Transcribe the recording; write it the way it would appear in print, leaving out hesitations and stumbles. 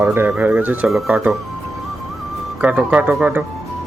12টা 1 হয়ে গেছে, চলো কাটো কাটো কাটো কাটো।